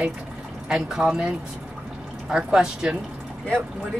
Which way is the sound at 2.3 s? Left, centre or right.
Centre.